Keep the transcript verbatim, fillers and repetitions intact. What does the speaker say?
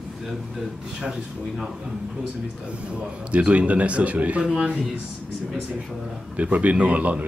The, the discharge is flowing out lah. Closed that means doesn't flow out lah. So They do internet search already. the open one is, is a bit safer lah. They probably know a lot already.